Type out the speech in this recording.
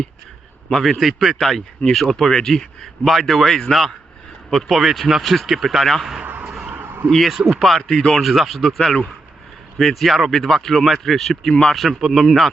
Ma więcej pytań niż odpowiedzi. By the way, zna odpowiedź na wszystkie pytania. I jest uparty i dąży zawsze do celu. Więc ja robię 2 km szybkim marszem pod nominację.